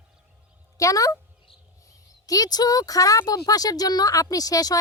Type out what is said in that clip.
কেন? কিছু খারাপ অভ্যাসের জন্য আপনি শেষ হয়ে।